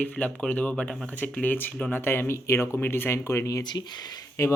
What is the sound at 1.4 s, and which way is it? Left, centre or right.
Speech, left.